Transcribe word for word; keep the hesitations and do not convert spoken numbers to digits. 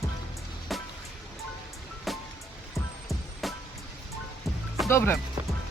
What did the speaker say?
Добре.